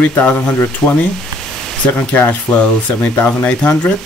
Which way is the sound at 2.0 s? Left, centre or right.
Left.